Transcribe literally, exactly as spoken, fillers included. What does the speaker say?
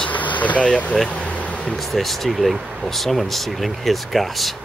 The guy up there thinks they're stealing, or someone's stealing his gas.